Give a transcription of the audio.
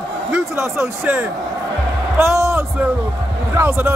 Luton are so shit. Oh, so that was another.